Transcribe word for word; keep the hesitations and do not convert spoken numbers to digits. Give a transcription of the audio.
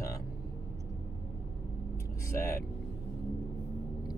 Time. Sad.